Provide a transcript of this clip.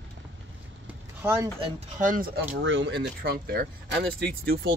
Tons and tons of room in the trunk there, and the seats do fold.